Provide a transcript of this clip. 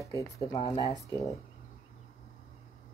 Records, Divine Masculine.